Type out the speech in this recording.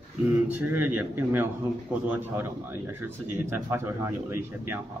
其实也并没有过多调整吧，也是自己在发球上有了一些变化。